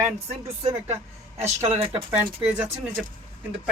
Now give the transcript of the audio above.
Pant same to same একটা ash colour একটা pant পেয়ে যাচ্ছেন, নিচে কিন্তু।